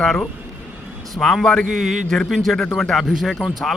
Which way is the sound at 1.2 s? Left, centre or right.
Left.